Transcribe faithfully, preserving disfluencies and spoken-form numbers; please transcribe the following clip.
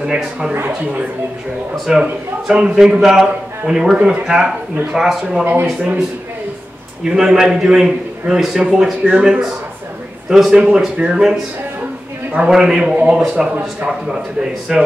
The next hundred to two hundred years, right? And so something to think about when you're working with Pat in your classroom on all these things, even though you might be doing really simple experiments, those simple experiments are what enable all the stuff we just talked about today. So.